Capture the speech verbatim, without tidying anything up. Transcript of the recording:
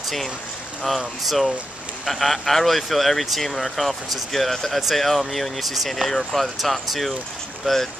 Team. Um, so I, I really feel every team in our conference is good. I th- I'd say L M U and U C San Diego are probably the top two, but